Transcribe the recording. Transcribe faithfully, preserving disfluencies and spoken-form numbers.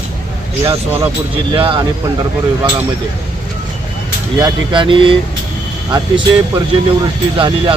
या सोलापूर जिल्हा आणि पंढरपूर विभागामध्ये या ठिकाणी अतिशय पर्जन्यवृष्टी झालेली.